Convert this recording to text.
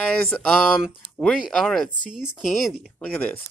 Guys, we are at See's Candy. Look at this.